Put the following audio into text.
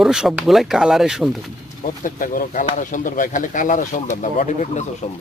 গরু সবগুলাই কালারে সুন্দর। প্রত্যেকটা গরু কালারে সুন্দর ভাই, খালি কালারে সুন্দর না, বডি ফিটনেসও সুন্দর।